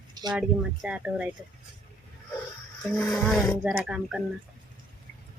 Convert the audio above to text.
વાડીઓમાં ચા ઢોરાય તો ધુમાડો આવે, હું જરા કામ કરી નાખું.